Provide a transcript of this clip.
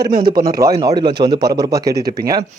எல்லாருமே வந்து பண்ண ராயன் ஆடியோ லான்ச் வந்து பரபரப்பாக கேட்டுட்டு இருப்பீங்க.